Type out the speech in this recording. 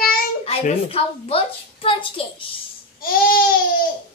Aí vai ficar um bom de pão de queijo.